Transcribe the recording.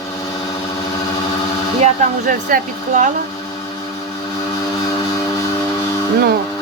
Я там уже все підклала. Ну,